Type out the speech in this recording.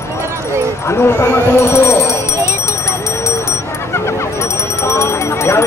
Anu sama suru-suru.